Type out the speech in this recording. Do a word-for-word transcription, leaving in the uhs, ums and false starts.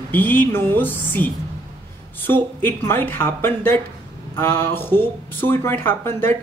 B knows C. So it might happen that, uh, hope so it might happen that.